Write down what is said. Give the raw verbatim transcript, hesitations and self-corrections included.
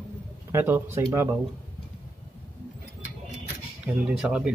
Ito, sa ibabaw. Ganun din sa kabila.